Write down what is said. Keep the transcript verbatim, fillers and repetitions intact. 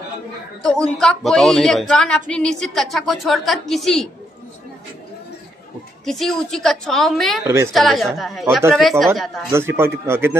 तो उनका कोई इलेक्ट्रॉन अपनी निश्चित कक्षा को छोड़कर किसी किसी ऊंची कक्षाओं में प्रवेश चला जाता है या प्रवेश कर जाता है। दस की पावर कितने?